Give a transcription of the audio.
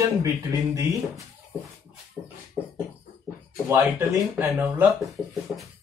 Between the vitelline envelope.